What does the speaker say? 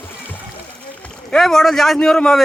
এই বড় যাস নি ওরম ভাবে।